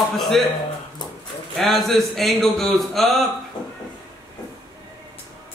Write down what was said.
Opposite. As this angle goes up,